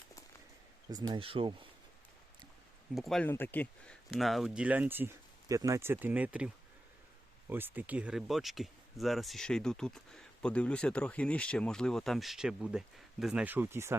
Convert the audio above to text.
Знайшов. Буквально таки на ділянці 15 метрів. Ось такі грибочки. Зараз ще йду тут, подивлюся трохи нижче, можливо, там ще буде, де знайшов ті самі.